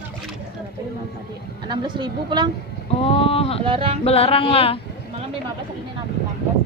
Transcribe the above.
Berapa ya tadi? 16.000 pulang. Oh, Belarang. Belarang lah. Semalam 15, hari ini 16.